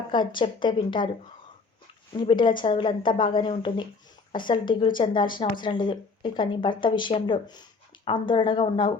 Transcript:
చెప్తే వింటారు. నీ బిడ్డల చదువులంతా బాగానే ఉంటుంది. అస్సలు దిగులు చెందాల్సిన అవసరం లేదు. ఇక నీ భర్త విషయంలో ఆందోళనగా ఉన్నావు.